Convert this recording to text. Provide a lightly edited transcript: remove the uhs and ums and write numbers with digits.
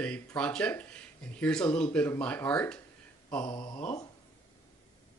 Project. And here's a little bit of my art. Aww.